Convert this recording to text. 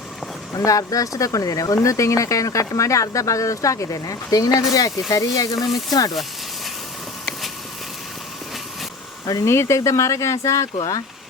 ಒಂದು ಅರ್ಧದಷ್ಟು ತಗೊಂಡಿದ್ದೇನೆ. ಒಂದು ತೆಂಗಿನಕಾಯಿಯನ್ನು ಕಟ್ ಮಾಡಿ ಅರ್ಧ ಭಾಗದಷ್ಟು ಹಾಕಿದ್ದೇನೆ. ತೆಂಗಿನ ತುರಿ ಹಾಕಿ ಸರಿಯಾಗಿ ಒಮ್ಮೆ ಮಿಕ್ಸ್ ಮಾಡುವ. ನೋಡಿ, ನೀರು ತೆಗೆದ ಮರಗೆಣಸು ಹಾಕುವ.